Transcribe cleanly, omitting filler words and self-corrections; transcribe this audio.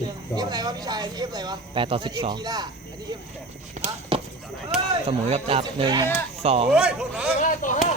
F อะไรวะพี่ชายอันนี้ F อะไรวะ 8-12 อันนี้ F สมุยครับจับ1 2